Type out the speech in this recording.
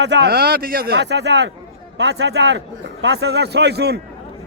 হ্যাঁ, ঠিক আছে। 5000, 5000, 5000 6 জন।